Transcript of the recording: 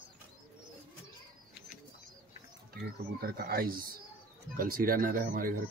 देखिए कबूतर का आइज, कलसीरा नर है हमारे घर।